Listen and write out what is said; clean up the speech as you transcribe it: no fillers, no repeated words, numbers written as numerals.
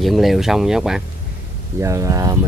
Dựng liều xong nha các bạn. Giờ mình.